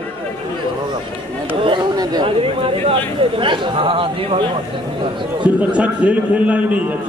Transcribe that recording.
सिर्फ अच्छा खेल खेलना ही नहीं,।